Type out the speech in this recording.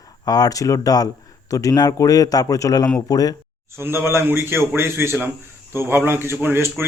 আর ছিল ডাল। তো ডিনার করে তারপরে চলে এলাম ওপরে। সন্ধ্যাবেলায় মুড়ি খেয়ে ওপরেই শুয়েছিলাম, তো ভাবলাম কিছুক্ষণ রেস্ট করি।